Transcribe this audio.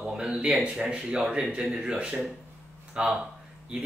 我们练拳时要认真的热身啊，一定。